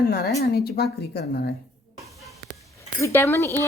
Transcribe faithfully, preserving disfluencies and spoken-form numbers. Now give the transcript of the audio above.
घालणार आहे आणि याची भाकरी करणार आहे. Vitamin E.